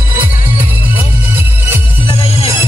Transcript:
कुर्सी लगाइए ना।